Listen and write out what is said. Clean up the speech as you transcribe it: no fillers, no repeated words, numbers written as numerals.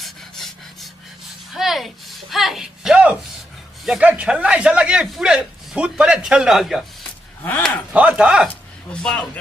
है है। यो एकर खेलना ऐसा लगे पूरे भूत प्रेत खेल रहल ये। हाँ। हाँ था। बाप।